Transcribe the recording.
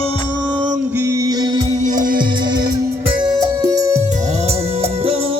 আমরা।